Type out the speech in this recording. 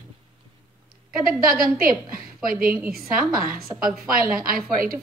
Kadagdagang tip, pwedeng isama sa pag-file ng I-485.